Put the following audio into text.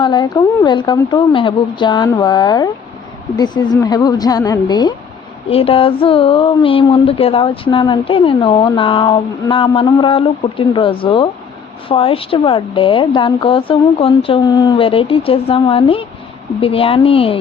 అలైకుం, welcome to Mehaboob Jan world. This is Mehaboob Jan అండి. ఈరోజు మీ ముందుకు ఎలా వచ్చినానంటే, నేను నా మనుమరాలు పుట్టినరోజు, ఫస్ట్ బర్త్డే, దానికోసం కొంచెం వెరైటీ చేద్దామని బిర్యానీ.